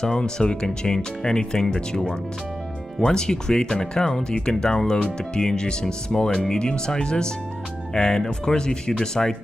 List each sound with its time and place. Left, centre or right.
0.0 s speech: centre